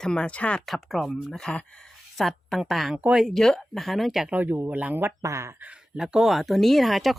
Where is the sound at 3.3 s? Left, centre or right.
Centre.